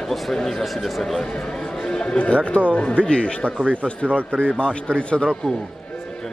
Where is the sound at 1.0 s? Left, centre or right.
Centre.